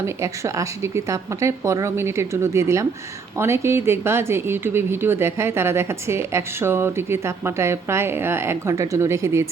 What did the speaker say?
আমি 180 ডিগ্রি তাপমাত্রায় 15 মিনিটের জন্য দিয়ে দিলাম। অনেকেই দেখবা যে ইউটিউবে ভিডিও দেখায়, তারা দেখাচ্ছে 100 ডিগ্রি তাপমাত্রায় প্রায় 1 ঘন্টার জন্য রেখে দিয়েছে।